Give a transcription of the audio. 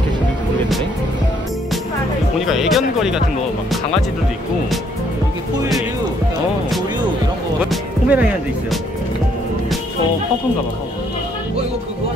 이렇게 생긴지 모르겠네. 보니까 애견거리 같은 거 막 강아지들도 있고. 여기 포유류, 조류 이런 거. 포메라니안도 있어요. 저 퍼그인가 봐, 퍼그. 이거 그거.